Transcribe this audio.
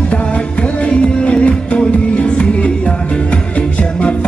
Dacă e poliția, ce mă